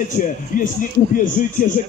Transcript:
Jeśli uwierzycie, że